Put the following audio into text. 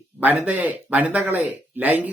വനിതകളെ ലൈംഗിക